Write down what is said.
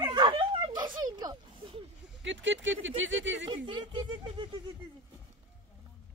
کت، کت، کت، کت، تیزی، تیزی، تیزی. تیزی، تیزی، تیزی، تیزی.